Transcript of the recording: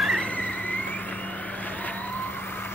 (no speech)